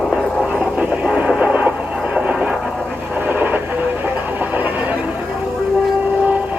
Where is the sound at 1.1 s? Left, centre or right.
Centre.